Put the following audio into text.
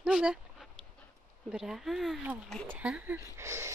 Nogę. Brawo, tak.